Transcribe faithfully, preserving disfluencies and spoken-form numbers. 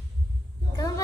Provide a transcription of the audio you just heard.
頑張。